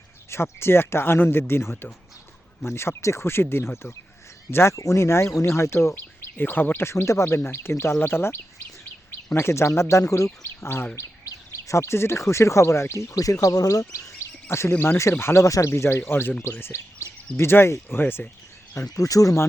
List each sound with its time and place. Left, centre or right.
0.3 s speech: left
5.9 s speech: left
6.8 s speech: left
10.9 s speech: left
14.5 s speech: left
15.2 s speech: left
17.0 s a sound: left
17.3 s speech: left
18.9 s speech: left